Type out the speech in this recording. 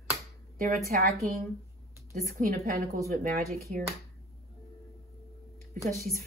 They're attacking this Queen of Pentacles with magic here because she's